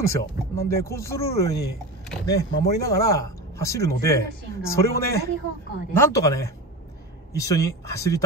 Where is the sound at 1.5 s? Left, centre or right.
Left.